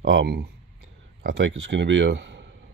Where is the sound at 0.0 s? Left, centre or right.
Right.